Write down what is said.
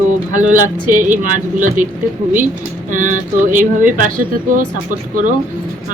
তো ভালো লাগছে এই মাছগুলো দেখতে খুবই। তো এইভাবেই পাশে থেকো, সাপোর্ট করো।